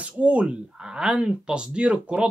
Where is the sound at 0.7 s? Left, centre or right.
Centre.